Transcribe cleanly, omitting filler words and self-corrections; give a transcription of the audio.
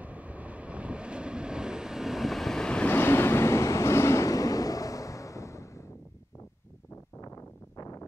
(no speech)